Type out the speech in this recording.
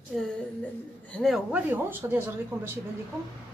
هنا هو les hanches، غادي نجر لكم باش يبان لكم.